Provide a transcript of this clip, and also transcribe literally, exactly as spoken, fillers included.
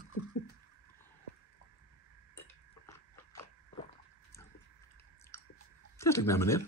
Tastes like lemonade.